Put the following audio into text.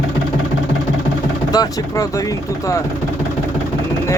Датчик, правда, він тут не